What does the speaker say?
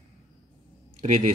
3 days.